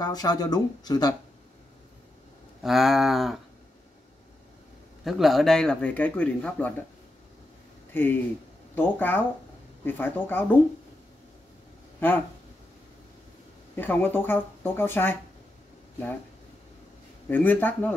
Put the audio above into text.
Sao cho đúng sự thật. Tức là ở đây là về cái quy định pháp luật đó, thì tố cáo thì phải tố cáo đúng ha, chứ không có tố cáo sai. Đó. Về nguyên tắc nó.